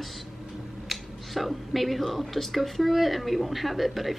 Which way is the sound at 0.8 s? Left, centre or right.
Centre.